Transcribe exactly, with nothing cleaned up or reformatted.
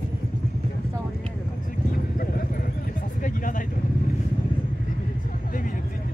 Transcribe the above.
下降りれる。いや、さすがにいらないと思って。デビルついて。